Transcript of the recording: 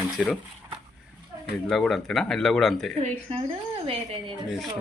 మంచిరు. ఇల్లు కూడా అంతేనా? ఇల్లు కూడా అంతే. కృష్ణుడు వేరే.